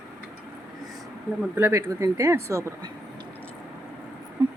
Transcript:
ఇలా ముద్దలో పెట్టుకు తింటే సూపర్.